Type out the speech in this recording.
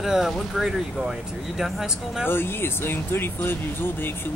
What grade are you going into? Are you done high school now? Yes, I am 35 years old, actually.